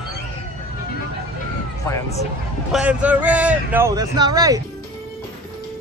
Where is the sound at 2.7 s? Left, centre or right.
Centre.